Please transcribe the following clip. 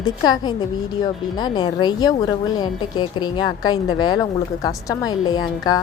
எதுக்காக இந்த வீடியோ அப்படின்னா, நிறைய உறவுகள் என்கிட்ட கேட்குறீங்க, அக்கா இந்த வேலை உங்களுக்கு கஷ்டமாக இல்லையாங்க்கா?